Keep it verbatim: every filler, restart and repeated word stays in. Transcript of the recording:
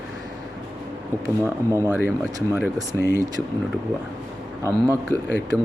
ഉപ്പമ്മ അമ്മമാരെയും അച്ഛന്മാരെയൊക്കെ സ്നേഹിച്ച് മുന്നോട്ട് പോവുക. അമ്മക്ക് ഏറ്റവും.